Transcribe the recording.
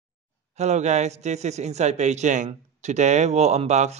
Hello guys, this is Inside Beijing. Today we'll unbox